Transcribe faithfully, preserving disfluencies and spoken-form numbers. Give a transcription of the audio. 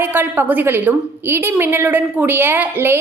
காரைக்கால் பகுதிகளிலும் இடி மின்னலுடன் கூடிய.